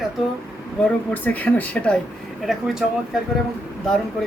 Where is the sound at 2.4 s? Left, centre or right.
Centre.